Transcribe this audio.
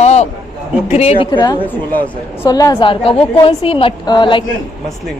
Grey दिख रहा है 16,000। 16,000 का। वो कौन सी लाइक मसलिन।